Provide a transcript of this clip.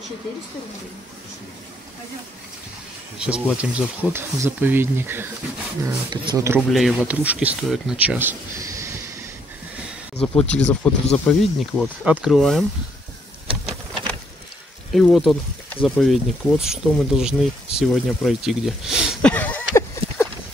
400 рублей. Сейчас платим за вход в заповедник. 500 рублей ватрушки стоят на час. Заплатили за вход в заповедник. Вот, открываем. И вот он, заповедник. Вот что мы должны сегодня пройти где.